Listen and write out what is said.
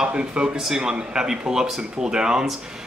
I've been focusing on heavy pull-ups and pull-downs.